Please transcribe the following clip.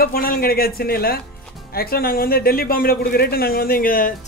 போனாலும் கிடைக்காது சென்னையில். ஆக்சுவலாக நாங்கள் வந்து டெல்லி பாம்பேல கொடுக்குற ரேட்டு நாங்கள் வந்து இங்கே.